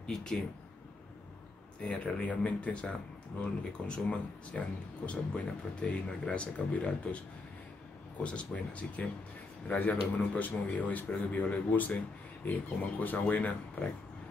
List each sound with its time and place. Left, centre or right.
0.0 s speech: centre
1.8 s speech: left
8.2 s speech: left
13.0 s speech: left